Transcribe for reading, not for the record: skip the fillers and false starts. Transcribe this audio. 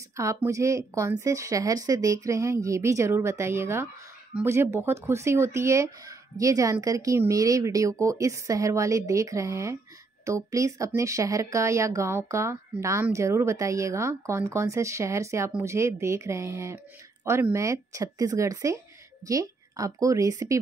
आप मुझे कौन से शहर से देख रहे हैं ये भी ज़रूर बताइएगा। मुझे बहुत खुशी होती है ये जानकर कि मेरे वीडियो को इस शहर वाले देख रहे हैं। तो प्लीज़ अपने शहर का या गांव का नाम ज़रूर बताइएगा, कौन-कौन से शहर से आप मुझे देख रहे हैं। और मैं छत्तीसगढ़ से ये आपको रेसिपी।